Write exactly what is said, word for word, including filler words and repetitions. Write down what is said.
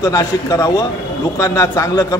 नाशिक करावं, लोकांना चांगलं कमी.